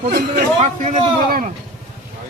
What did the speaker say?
প্রথম থেকে first second একটু বলে দাও না।